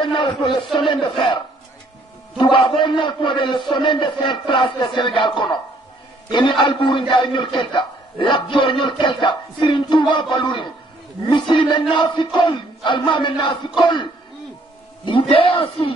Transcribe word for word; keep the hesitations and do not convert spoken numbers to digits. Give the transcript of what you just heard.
Nal to le chemin de fer, tubaabo nal to le chemin de fer tracé Sénégal kono. Ini Alboury Ndiaye ñol kelta, Lat Dior ñol kelta, Serigne Touba balurin misilime naafikol, almame naafikol ɗi.